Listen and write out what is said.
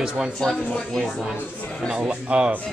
Use 1/4 wavelength. And oh.